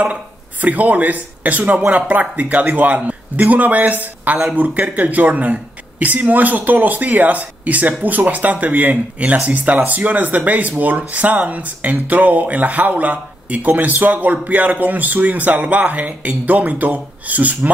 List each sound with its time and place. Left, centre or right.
0.0 s speech: right